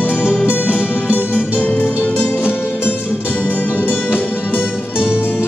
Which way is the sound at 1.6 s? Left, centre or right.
Left.